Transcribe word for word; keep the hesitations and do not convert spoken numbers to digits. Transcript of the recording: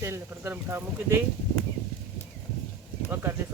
તેલને પણ ગરમ થવા મૂકી દઈ. વઘાર દઈશું.